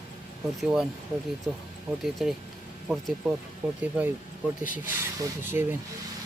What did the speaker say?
41, 42, 43, 44, 45, 46, 47.